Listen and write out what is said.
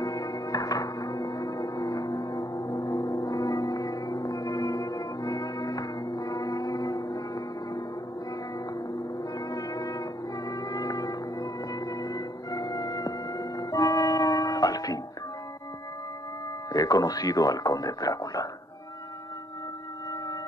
Al fin, he conocido al conde Drácula.